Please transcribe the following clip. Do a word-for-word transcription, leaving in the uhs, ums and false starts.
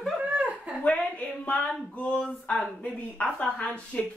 When a man goes and maybe after handshaking.